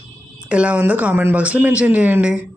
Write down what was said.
ఎలా ఉందో కామెంట్ బాక్స్లో మెన్షన్ చేయండి.